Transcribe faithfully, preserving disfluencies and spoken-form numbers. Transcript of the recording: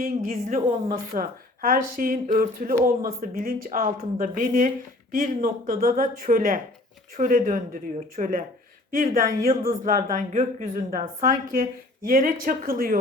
Gizli olması, her şeyin örtülü olması bilinç altında beni bir noktada da çöle, çöle döndürüyor, çöle. Birden yıldızlardan, gökyüzünden sanki yere çakılıyor.